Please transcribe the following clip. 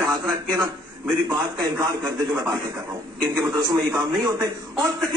हाथ रख के ना मेरी बात का इनकार कर दे जो मैं बातें कर रहा हूँ कि इनके मदरसों में ये काम नहीं होते। और।